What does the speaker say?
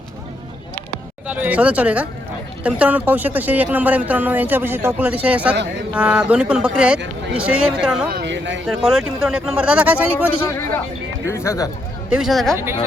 सौदा चालू आहे का? तर मित्रांनो, पाहू शकता, शेळी एक नंबर आहे मित्रांनो. यांच्यापाशी टॉप क्वालिटी शेळी असतात. दोन्ही पण बकरी आहेत. ही शेळी आहे मित्रांनो. तर क्वालिटी मित्रांनो एक नंबर. दादा, काय सांगितली किंमत तिची? 23,000. 23,000 का?